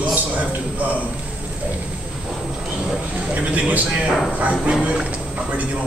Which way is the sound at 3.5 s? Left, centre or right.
Right.